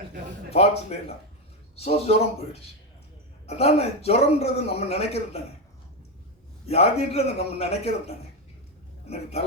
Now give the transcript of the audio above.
ஃபால்ஸ்ல எல்லாம். ஸோ ஜுரம் போயிடுச்சு. அதானே ஜுரம்ன்றது நம்ம நினைக்கிறது தானே, வியாதின்றது நம்ம நினைக்கிறது தானே. எனக்கு தலை.